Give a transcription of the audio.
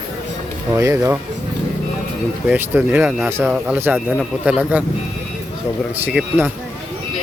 Oh, yan oh. Yung pwesto nila, nasa kalsada na po talaga. Sobrang sikip na.